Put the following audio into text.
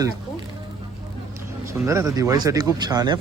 सुंदर आहे. आता दिवाळीसाठी खूप छान आहे.